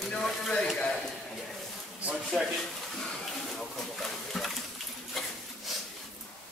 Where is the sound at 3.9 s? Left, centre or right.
Centre.